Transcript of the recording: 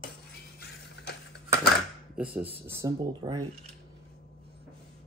So this is assembled right.